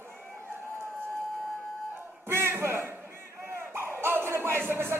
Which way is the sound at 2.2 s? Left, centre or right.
Right.